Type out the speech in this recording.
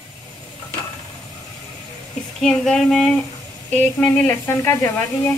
इसके अंदर मैंने लहसुन का जवा लिया।